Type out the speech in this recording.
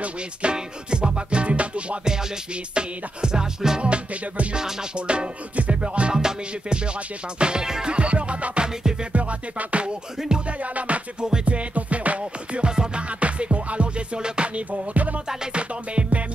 Le whisky, tu vois pas que tu vas tout droit vers le suicide. Lâche le rhum, t'es devenu un alcoolo. Tu fais peur à ta famille, tu fais peur à tes pincos. Tu fais peur à ta famille, tu fais peur à tes pincos. Une bouteille à la main, tu pourrais tuer ton frérot. Tu ressembles à un toxico allongé sur le caniveau. Tout le monde t'a laissé tomber, même.